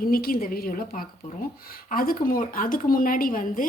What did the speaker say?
இன்றைக்கி இந்த வீடியோவில் பார்க்க போகிறோம். அதுக்கு முன்னாடி வந்து.